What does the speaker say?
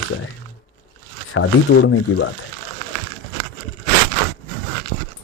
है, शादी तोड़ने की बात है।